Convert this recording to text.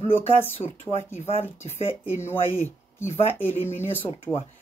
Blocage sur toi qui va te faire noyer, qui va éliminer sur toi.